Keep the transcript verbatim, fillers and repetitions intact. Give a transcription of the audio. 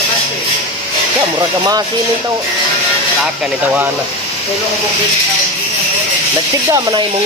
Kaya murag amasi ni taw. Taka ni tawana. Nagsigda man ang imong.